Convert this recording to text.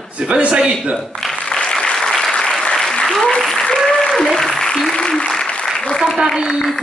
C'est Vanessa Guide. Bonsoir, merci. Bonsoir Paris.